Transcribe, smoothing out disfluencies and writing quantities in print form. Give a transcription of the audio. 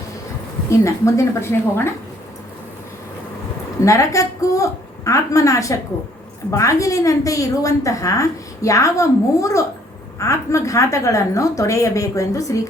ಇನ್ನು ಮುಂದಿನ ಪ್ರಶ್ನೆಗೆ ಹೋಗೋಣ. ನರಕಕ್ಕೂ ಆತ್ಮನಾಶಕ್ಕೂ ಬಾಗಿಲಿನಂತೆ ಇರುವಂತಹ ಯಾವ ಮೂರು ಆತ್ಮಘಾತಗಳನ್ನು ತೊರೆಯಬೇಕು ಎಂದು ಶ್ರೀ.